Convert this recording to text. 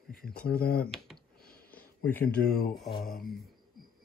We can clear that. We can do